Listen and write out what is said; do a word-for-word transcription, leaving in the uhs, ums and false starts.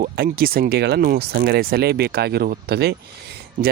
ಅಂಕಿ ಸಂಖ್ಯೆಗಳನ್ನು ಸಂಗ್ರಹಿಸಲೇಬೇಕಾಗಿರುತ್ತದೆ.